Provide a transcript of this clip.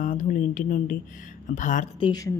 సాధువుల ఇంటి నుండి భారతదేశం.